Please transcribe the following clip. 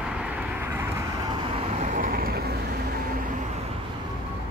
(no speech)